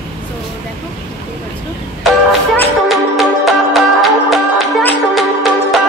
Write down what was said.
তো দেখো, দেখতেই পাচ্ছ।